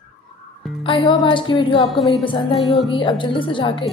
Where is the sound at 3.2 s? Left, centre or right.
Centre.